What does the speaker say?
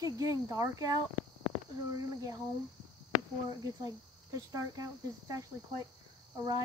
It's getting dark out, so we're gonna get home before it gets like pitch dark out, because it's actually quite a ride.